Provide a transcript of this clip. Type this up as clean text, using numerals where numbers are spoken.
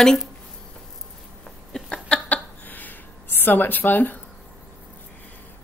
Running. So much fun.